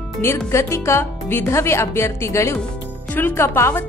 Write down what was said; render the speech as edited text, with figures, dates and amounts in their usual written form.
ನಿರ್ಗತಿಕ ವಿಧವೆ ಅಭ್ಯರ್ಥಿಗಳು ಶುಲ್ಕ ಪಾವತಿ.